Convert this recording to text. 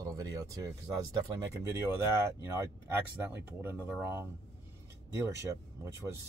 Little video too, because I was definitely making video of that. You know, I accidentally pulled into the wrong dealership, which was